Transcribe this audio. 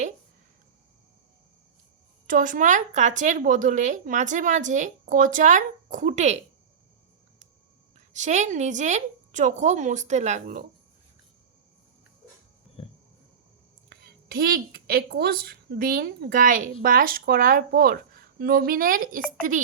চশমার কাচের বদলে মাঝে মাঝে কচার খুঁটে সে নিজের চোখও মুছতে লাগলো। ঠিক 21 দিন গায়ে বাস করার পর নবীনের স্ত্রী।